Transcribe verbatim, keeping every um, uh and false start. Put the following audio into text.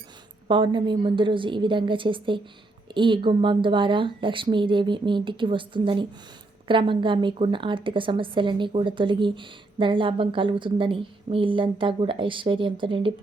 పౌర్ణమి ముందు రోజు ఈ విధంగా చేస్తే ఈ గుమ్మం ద్వారా లక్ష్మీదేవి మీ ఇంటికి వస్తుందని, క్రమంగా మీకున్న ఆర్థిక సమస్యలన్నీ కూడా తొలగి ధనలాభం కలుగుతుందని, మీ ఇల్లంతా కూడా ఐశ్వర్యంతో నిండిపో.